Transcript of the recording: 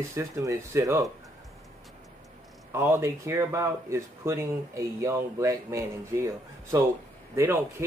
System is set up, all they care about is putting a young black man in jail. So they don't care.